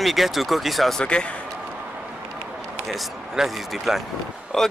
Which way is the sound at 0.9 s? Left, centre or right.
Centre.